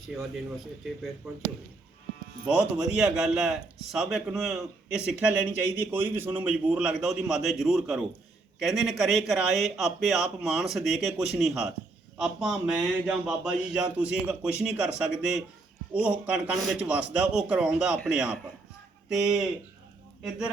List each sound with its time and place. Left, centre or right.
1.2 s a man's voice: centre
2.5 s a man's voice: centre